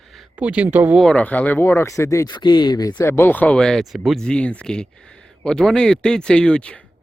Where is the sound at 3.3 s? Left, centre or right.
Left.